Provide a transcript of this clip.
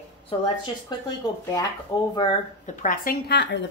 So let's just quickly go back over the pressing time or the